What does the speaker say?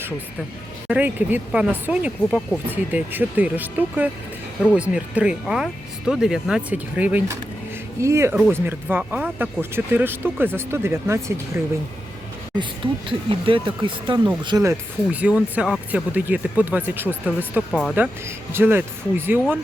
6. Рейки від Panasonic в упаковці йде 4 штуки, розмір 3А 119 гривень. І розмір 2А також 4 штуки за 119 гривень. Ось тут іде такий станок Gillette Fusion. Ця акція буде діяти по 26 листопада. Gillette Fusion.